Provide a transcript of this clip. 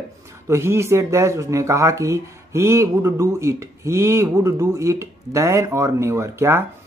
तो he said that, उसने कहा कि he would do it, he would do it then or never. क्या?